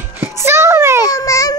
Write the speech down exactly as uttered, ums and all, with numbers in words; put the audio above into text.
Sube.